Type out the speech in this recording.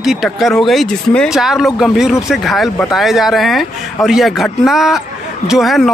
की टक्कर हो गई, जिसमें 4 लोग गंभीर रूप से घायल बताए जा रहे हैं। और यह घटना जो है।